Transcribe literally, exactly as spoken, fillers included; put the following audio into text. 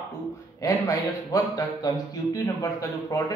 To n minus one तक consecutive numbers का जो प्रोडक्ट।